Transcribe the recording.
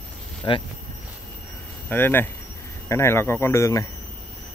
Đấy. Ở đây này, cái này là có con đường này.